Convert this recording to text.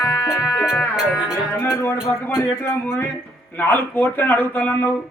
నీకున్న రోడ్డు పక్క పని ఎకరం భూమి 4 కోట్లని అడుగుతానన్నావు.